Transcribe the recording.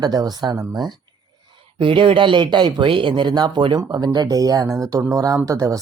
ദിവസമാണെന്ന്. വീഡിയോ ഇടാൻ ലേറ്റായിപ്പോയി, എന്നിരുന്നാൽ പോലും അവന്റെ ഡേ ആണ് 90-ാമത്തെ ദിവസം.